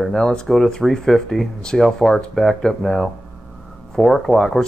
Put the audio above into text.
Now let's go to 350 and see how far it's backed up now. 4 o'clock. Of course,